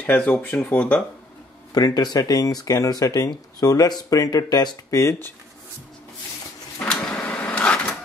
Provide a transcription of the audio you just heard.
It has option for the printer setting, scanner setting. So let's print a test page.